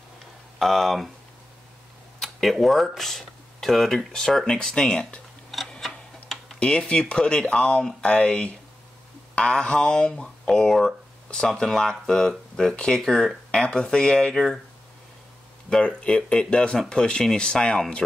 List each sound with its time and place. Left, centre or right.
0.6 s speech: centre
2.1 s a sound: centre
3.0 s speech: centre
5.8 s tick-tock: centre
6.6 s speech: left
15.8 s speech: left